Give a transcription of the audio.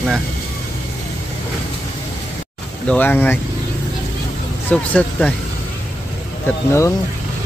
Nè, đồ ăn này, xúc xích đây, thịt nướng.